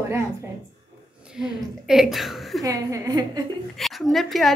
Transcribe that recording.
हो रहे हैं फ्रेंड्स। एक हमने प्यार।